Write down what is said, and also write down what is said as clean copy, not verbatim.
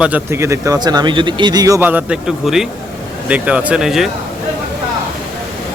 বাজার থেকে দেখতে পাচ্ছেন, আমি যদি এদিকেও বাজারটা একটু ঘুরি, দেখতে পাচ্ছেন এই যে।